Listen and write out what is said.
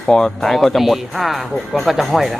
พอท้ายก็จะหมด 4 5 6มันก็จะห้อยแล้ว